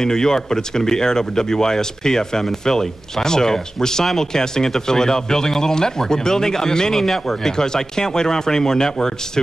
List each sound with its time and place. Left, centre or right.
0.0 s speech: centre
7.0 s speech: centre
7.5 s speech: left